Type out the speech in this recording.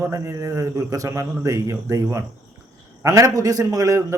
പറഞ്ഞു കഴിഞ്ഞാൽ ദുൽഖർ സൽമാൻ എന്ന് പറഞ്ഞ ദൈവമാണ്. അങ്ങനെ പുതിയ സിനിമകൾ എന്താ.